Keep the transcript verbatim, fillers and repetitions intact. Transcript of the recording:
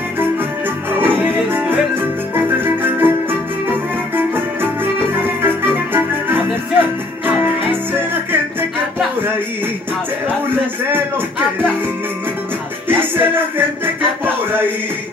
Eso es. Atención. Dice la gente que por ahí se burlan de lo que di. Dice la gente que por ahí.